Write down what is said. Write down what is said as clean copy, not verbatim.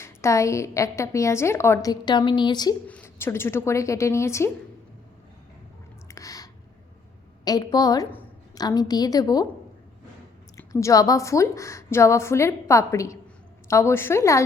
তাই একটা পেঁয়াজের অর্ধেকটা আমি নিয়েছি, ছোটো ছোটো করে কেটে নিয়েছি। এরপর আমি দিয়ে দেব জবা ফুল, জবা ফুলের পাপড়ি, অবশ্যই লাল।